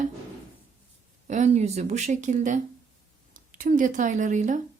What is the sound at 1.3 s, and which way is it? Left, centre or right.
Speech, right.